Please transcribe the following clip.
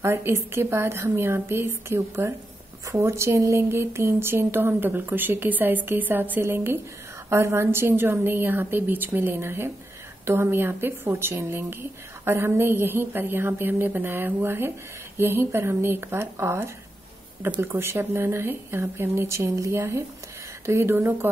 और इसके बाद हम यहाँ पे इसके ऊपर 4 चेन लेंगे। 3 चेन तो हम डबल क्रोशिया के साइज के हिसाब से लेंगे और 1 चेन जो हमने यहाँ पे बीच में लेना है, तो हम यहाँ पे 4 चेन लेंगे। और हमने यहीं पर, यहाँ पे हमने बनाया हुआ है, यहीं पर हमने एक बार और डबल क्रोशिया बनाना है। यहाँ पे हमने चेन लिया है, तो ये दोनों।